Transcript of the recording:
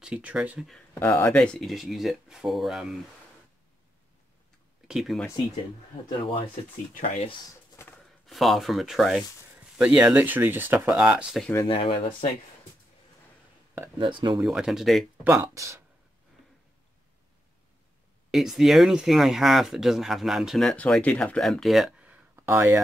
Seed tray, sorry. I basically just use it for keeping my seat in. I don't know why I said seat tray, it's far from a tray. But yeah, literally just stuff like that, stick them in there where they're safe. That's normally what I tend to do. But it's the only thing I have that doesn't have an ant in it, so I did have to empty it. I